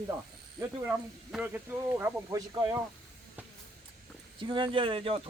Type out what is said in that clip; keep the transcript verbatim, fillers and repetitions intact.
이쪽을 한번 이렇게 쭉 한번 보실까요? 지금 현재 저.